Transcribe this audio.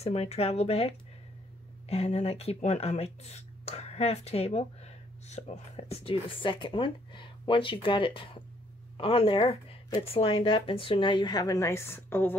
In my travel bag, and then I keep one on my craft table. So let's do the second one. Once you've got it on there, it's lined up, and so now you have a nice oval.